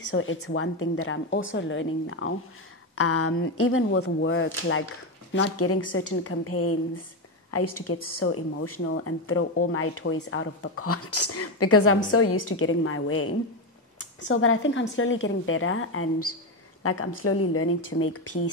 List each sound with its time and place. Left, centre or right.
0.1 s a woman's voice: left